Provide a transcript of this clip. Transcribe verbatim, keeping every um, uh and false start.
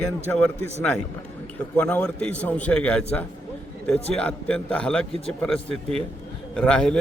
यांच्यावरतीच नाही तर कोणावरतीही संशय घ्यायचा. त्याची अत्यंत हलाखीची परिस्थिती आहे. राहिले.